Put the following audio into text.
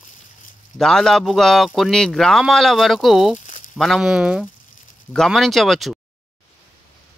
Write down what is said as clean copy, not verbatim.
దాదాపుగా కొన్ని గ్రామాల వరకు మనము గమనించవచ్చు.